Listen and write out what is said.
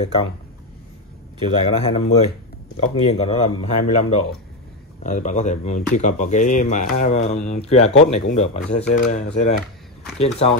Cong. Chiều dài của nó 250, góc nghiêng của nó là 25 độ. Bạn có thể truy cập vào cái mã QR code này cũng được, bạn sẽ ra. Phía sau.